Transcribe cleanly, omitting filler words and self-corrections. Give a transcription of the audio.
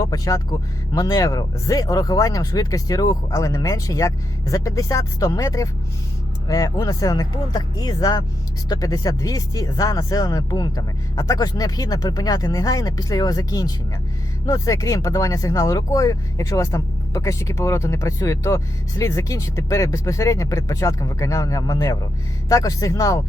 Початку маневру з урахуванням швидкості руху, але не менше як за 50-100 метрів у населених пунктах і за 150-200 за населеними пунктами. А також необхідно припиняти негайно після його закінчення. Ну, це крім подавання сигналу рукою, якщо у вас там показчики повороту не працюють, то слід закінчити безпосередньо перед початком виконання маневру. Також сигнал.